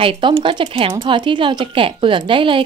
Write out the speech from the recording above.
ข่ต้มก็จะแข็งพอที่เราจะแกะเปลือกได้เลย